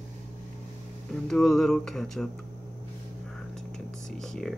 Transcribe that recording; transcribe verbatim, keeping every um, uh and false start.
And do a little catch up. As you can see here.